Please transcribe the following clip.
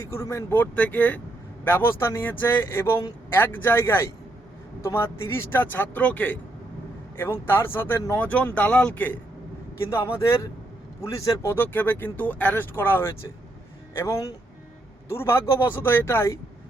Recruitment board থেকে ব্যবস্থা নিয়েছে এবং এক জায়গায় তোমার 30টা ছাত্রকে এবং তার সাথে 9 জন দালালকে কিন্তু আমাদের পুলিশের পদক্ষেপে কিন্তু অ্যারেস্ট করা হয়েছে। এবং দুর্ভাগ্যবশত এটাই।